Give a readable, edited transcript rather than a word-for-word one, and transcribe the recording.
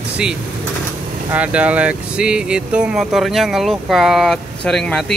Lexi. Ada Lexi itu motornya ngeluh sering mati.